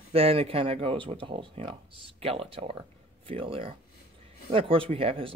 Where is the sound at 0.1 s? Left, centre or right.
Right.